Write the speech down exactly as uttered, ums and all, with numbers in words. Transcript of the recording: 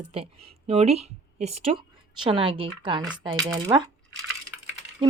ನೋಡಿ, ಎಷ್ಟು ಚೆನ್ನಾಗಿ ಕಾಣಿಸ್ತಾ ಇದೆ ಅಲ್ವಾ?